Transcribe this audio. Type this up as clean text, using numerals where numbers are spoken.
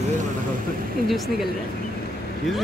Juice निकल रहा है।